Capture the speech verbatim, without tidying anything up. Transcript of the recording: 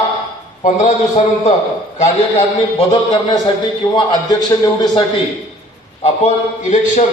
पंधरा दिवसानंतर कार्यकारिणी बदल करण्यासाठी किंवा अध्यक्ष निवडीसाठी आपण इलेक्शन.